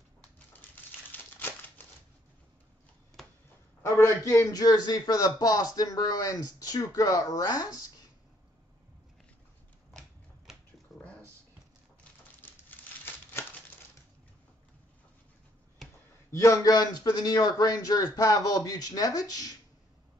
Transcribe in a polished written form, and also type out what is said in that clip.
How about a game jersey for the Boston Bruins, Tuukka Rask? Tuukka Rask. Young Guns for the New York Rangers, Pavel Buchnevich.